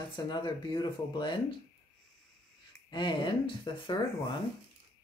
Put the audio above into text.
That's another beautiful blend. And the third one.